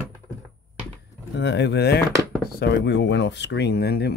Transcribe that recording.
Put that over there. Sorry, we all went off screen then, didn't